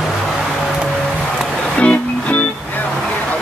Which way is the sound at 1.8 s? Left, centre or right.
Centre.